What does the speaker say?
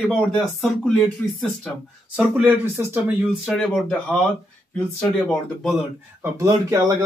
About the circulatory system. Circulatory system में you will study about the heart, you will study about the blood. Blood के अलग।